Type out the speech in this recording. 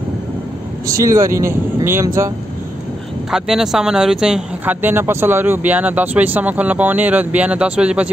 सिल गरिने नियम छ। खाद्यान्न सामानहरू चाहिँ खाद्यान्न पसलहरू बिहान 10 बजीसम्म खोल्न पाउने र बिहान 10 बजेपछि।